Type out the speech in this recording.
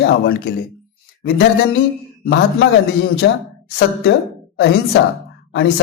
आवाहन केले. विद्यार्थ्यांनी महात्मा गांधीजींच्या सत्य, अहिंसा आणि